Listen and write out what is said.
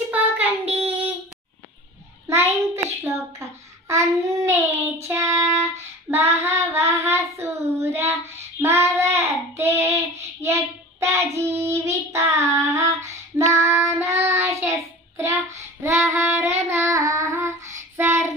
మర్చిపోకండి. నైన్త్ శ్లోక. అన్నే చ బహవః శూర మదర్ధే యక్త జీవితాః నానాశస్త్ర రహరణాః.